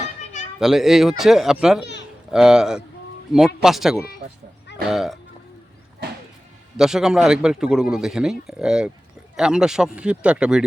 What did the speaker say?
তাহলে এই হচ্ছে আপনার মোট পাঁচটা গরু। দর্শক, আমরা আরেকবার একটু গরুগুলো দেখে নিই। আমরা সংক্ষিপ্ত একটা ভিডিও।